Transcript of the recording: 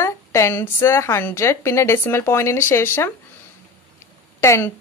Tense, 100, പിന്നെ decimal പോയിന്റിന് ശേഷം 10.